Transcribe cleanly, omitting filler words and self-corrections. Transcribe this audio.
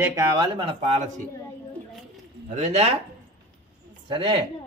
కావాలి మన పాలసీ. అర్థమైందా? సరే.